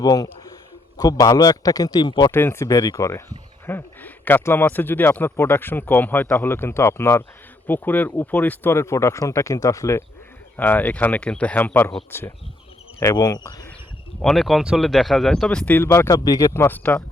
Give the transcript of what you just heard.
এবং খুব ভালো একটা কিন্তু ইম্পর্টেন্স ভ্যারি করে। হ্যাঁ, কাতলা মাছের যদি আপনার প্রোডাকশন কম হয় তাহলে কিন্তু আপনার পুকুরের উপর স্তরের প্রোডাকশনটা কিন্তু আসলে এখানে কিন্তু হ্যাম্পার হচ্ছে। এবং অনেক অঞ্চলে দেখা যায়, তবে silver cup brigade মাছটা।